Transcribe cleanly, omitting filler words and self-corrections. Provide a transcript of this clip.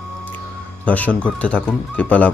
দর্শন করতে থাকুন, কৃপা লাভ।